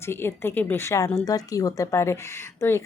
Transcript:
এর থেকে বেশি আনন্দ আর কি হতে পারে। তো।